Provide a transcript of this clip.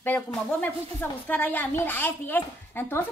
Pero como vos me fuiste a buscar allá, mira este y este, entonces.